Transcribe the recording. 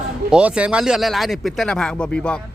โอ้แสดงว่าเลือดหลายๆนี่ปิดใต้หน้าผากบ่บีบอก